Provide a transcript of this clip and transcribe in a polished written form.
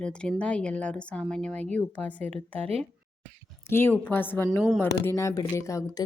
ಇರೋದ್ರಿಂದ ಎಲ್ಲರೂ ಸಾಮಾನ್ಯವಾಗಿ ಉಪವಾಸ ಇರುತ್ತಾರೆ. ಈ ಉಪವಾಸವನ್ನು ಮರುದಿನ ಬಿಡಬೇಕಾಗುತ್ತದೆ.